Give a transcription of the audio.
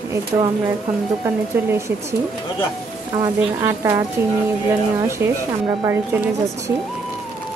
এই তো আমরা এখন দোকানে চলে এসেছি। আমাদের আটা, চিনি এগুলো নেওয়া শেষ, আমরা বাড়ি চলে যাচ্ছি।